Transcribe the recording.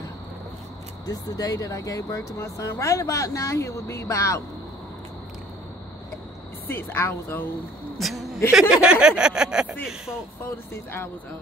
This is the day that I gave birth to my son. Right about now, he would be about 6 hours old. 4 to 6 hours old.